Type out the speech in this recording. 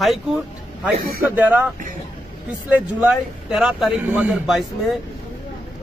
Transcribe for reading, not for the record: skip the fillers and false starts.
High court का दायरा पिछले जुलाई 13 तारीख 2022 में।